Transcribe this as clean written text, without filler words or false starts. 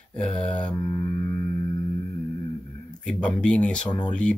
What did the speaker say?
I bambini sono liberi.